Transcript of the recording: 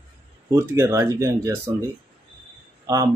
పూర్తిగా రాజకీయం చేస్తుంది. ఆ.